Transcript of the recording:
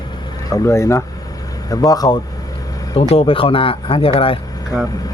เขาเรื่อยเนาะแต่ว่าเขาตรงๆไปเขาหนาหางเดียวก็ได้ ครับ